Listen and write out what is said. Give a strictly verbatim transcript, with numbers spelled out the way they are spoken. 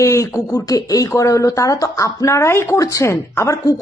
এই কুকুরকে এই করা হলো, তারা তো আপনারাই করছেন। আবার কুকুর।